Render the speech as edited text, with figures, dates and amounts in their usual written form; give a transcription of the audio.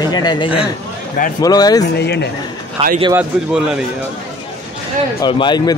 Legend है, legend. बोलो guys, legend है। हाई के बाद कुछ बोलना नहीं है। और माइक में।